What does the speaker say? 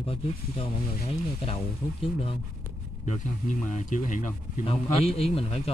Coi trước cho mọi người thấy cái đầu thuốc trước được không? Được sao, nhưng mà chưa có hiện đâu. Khi mà không, ý mình phải cho.